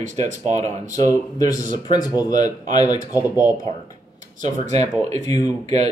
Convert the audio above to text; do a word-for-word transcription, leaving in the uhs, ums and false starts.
Dead spot on. So there's this a principle that I like to call the ballpark. So for example, if you get